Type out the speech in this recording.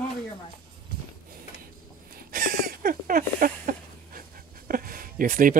Over here, Mark. You sleeping?